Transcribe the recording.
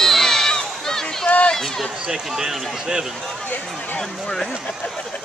Brings up second down and 7. One more to him.